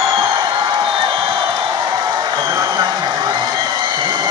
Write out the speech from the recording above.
หมดเวลาการแข่งขัน